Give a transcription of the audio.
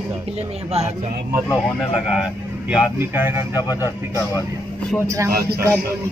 निकले नहीं बाहर। अच्छा, अब मतलब होने लगा है कि आदमी कहेगा जबरदस्ती करवा दिया। सोच रहा हूँ कि कब।